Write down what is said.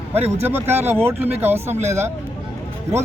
మరి ఉద్యమకారుల ఓట్లు మీకు అవసరం లేదా? ఈరోజు